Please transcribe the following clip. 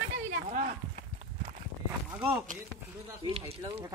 मागव.